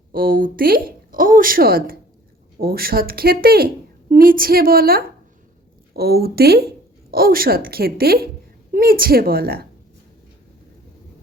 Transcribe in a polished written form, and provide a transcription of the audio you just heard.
ঔতে ঔষধ, ঔষধ খেতে মিছে বলা। ঔতে ঔষধ খেতে মিছে বলা।